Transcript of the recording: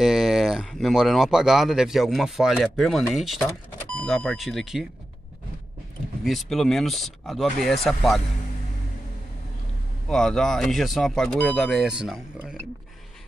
Memória não apagada, deve ter alguma falha permanente, tá? Vou dar uma partida aqui. Ver se pelo menos a do ABS apaga. Ó, a da injeção apagou e a do ABS não.